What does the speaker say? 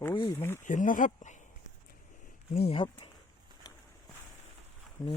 อุ้ยมันเห็นแล้วครับ นี่ครับ